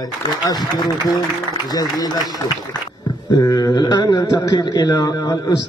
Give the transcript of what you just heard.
وأشكركم جزيل الشكر. الآن ننتقل إلى.